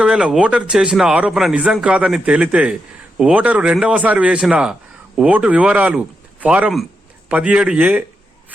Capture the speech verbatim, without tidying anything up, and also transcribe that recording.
ఒకవేళ ఓటరు చేసిన ఆరోపణ నిజం కాదని తేలితే ఓటరు రెండవసారి వేసిన ఓటు వివరాలు ఫారం పదిహేడు ఏ.